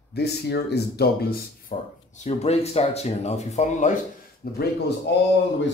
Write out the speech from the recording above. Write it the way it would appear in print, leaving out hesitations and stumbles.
This here is Douglas fir. So your break starts here. Now if you follow the light, the break goes all the way.